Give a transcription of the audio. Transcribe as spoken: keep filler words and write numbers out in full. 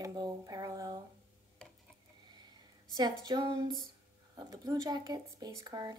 Rainbow parallel. Seth Jones of the Blue Jackets, base card.